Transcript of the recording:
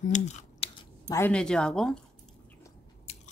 마요네즈하고.